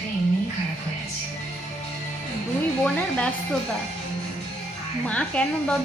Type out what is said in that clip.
এমনিই খারাপ হয়ে আছে। দুই বোনের ব্যস্ততা। মা কেন দরজা।